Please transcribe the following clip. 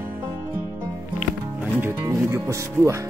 Lanjut menuju pos 2.